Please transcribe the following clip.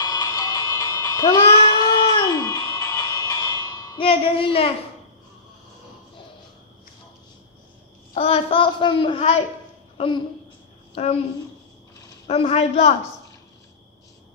Come on! Yeah, doesn't matter. Oh, I fall from high blocks.